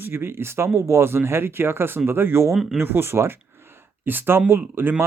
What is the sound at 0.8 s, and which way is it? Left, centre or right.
Speech, right.